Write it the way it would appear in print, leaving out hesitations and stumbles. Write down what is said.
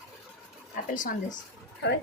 Apple Sandesh খাবে?